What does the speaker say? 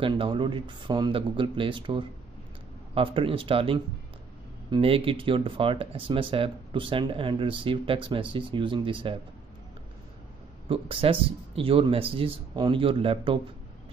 Can download it from the Google Play Store. After installing, make it your default SMS app to send and receive text messages using this app. To access your messages on your laptop,